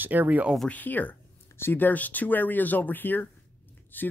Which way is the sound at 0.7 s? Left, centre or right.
Left.